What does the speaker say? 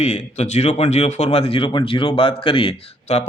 તો 0.04માંથી 0.0 બાદ કરીએ તો.